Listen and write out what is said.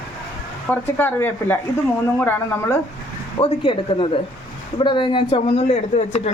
കുറച്ച് കറിവേപ്പില. ഇത് മൂന്നും കൂടാണ് നമ്മൾ ഒതുക്കിയെടുക്കുന്നത്. ഇവിടെ ഞാൻ ചുമന്നുള്ളി എടുത്ത് വെച്ചിട്ടുണ്ട്.